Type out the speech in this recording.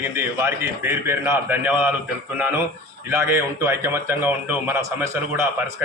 వారికి పేరు పేరున ధన్యవాదాలు తెలుపుతున్నాను. ఇలాగే ఉంటూ ఐకమత్యంగా ఉంటూ మన సమస్యలు కూడా పరిష్కరి.